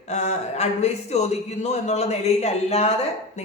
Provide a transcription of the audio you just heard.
Advice ചോദിക്കുന്നു എന്നുള്ള നിലയിലല്ലാതെ.